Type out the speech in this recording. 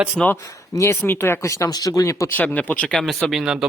No, nie jest mi to jakoś tam szczególnie potrzebne. Poczekamy sobie na